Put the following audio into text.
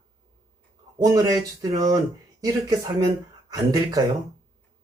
오늘의 주제는 이렇게 살면 안 될까요?